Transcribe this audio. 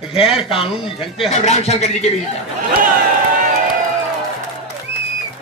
गैर कानूनी ढंग से रामशंकर जी के भी।